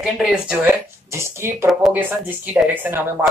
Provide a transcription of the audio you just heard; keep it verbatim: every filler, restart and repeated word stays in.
Second race जो है जिसकी प्रोपोगेशन, जिसकी डायरेक्शन हमें।